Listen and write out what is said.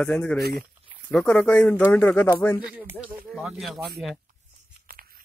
Change करेगी। रोको रोको, 2 मिनट रोको, दाबो। भाग गया, भाग गया।